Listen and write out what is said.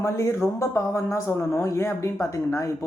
மல்லி ரொம்ப பாவம் தான் சொல்லணும். ஏன் அப்படின்னு பார்த்தீங்கன்னா, இப்போ